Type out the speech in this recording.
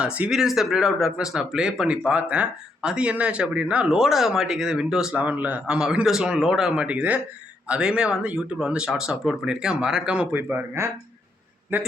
Severance the Blade of Darkness நான் play பண்ணி பார்த்தேன். அது என்னாச்சு அப்படின்னா லோட் ஆக மாட்டேங்குது விண்டோஸ் 11இல். ஆமாம், விண்டோஸ் 11 லோட் ஆக மாட்டேங்குது. அதையுமே வந்து யூடியூப்பில் வந்து ஷார்ட்ஸ் அப்லோட் பண்ணியிருக்கேன், மறக்காமல் போய் பாருங்கள்.